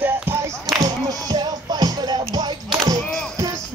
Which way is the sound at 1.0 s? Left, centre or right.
Right.